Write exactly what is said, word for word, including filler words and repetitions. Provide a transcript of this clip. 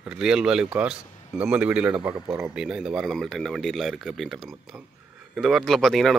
Real value cars. நம்ம இந்த வீடியோவில் என்ன பார்க்க போகிறோம் அப்படின்னா, இந்த வாரம் நம்மள்ட்ட என்ன வண்டியெல்லாம் இருக்குது அப்படின்றது மட்டும். இந்த வாரத்தில் பார்த்தீங்கன்னா.